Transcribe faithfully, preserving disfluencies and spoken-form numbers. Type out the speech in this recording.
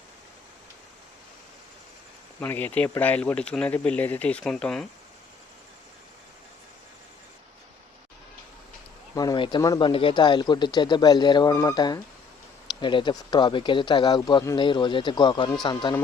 మనకైతే ఎప్పుడు ఆయిల్ కొట్టించుకుని అయితే బిల్లు అయితే తీసుకుంటాం. మనమైతే మన బండికి అయితే ఆయిల్ కొట్టించి అయితే బయలుదేరామన్నమాట. ఇక్కడైతే ట్రాఫిక్ అయితే తెగ ఆగిపోతుంది. ఈ రోజైతే గోకర్ణ సంత.